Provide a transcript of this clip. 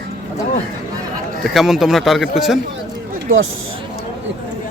তো কেমন তোমরা টার্গেট করছেন? 10।